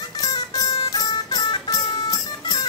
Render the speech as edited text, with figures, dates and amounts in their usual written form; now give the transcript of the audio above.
(no speech)